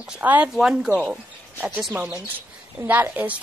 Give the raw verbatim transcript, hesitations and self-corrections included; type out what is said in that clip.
I have one goal at this moment, and that is